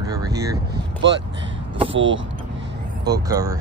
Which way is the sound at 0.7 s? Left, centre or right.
Right.